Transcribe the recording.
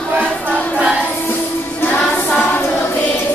Work for Christ, no sorrow.